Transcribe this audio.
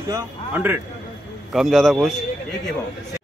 100। कम ज़्यादा कुछ? एक ही भाव।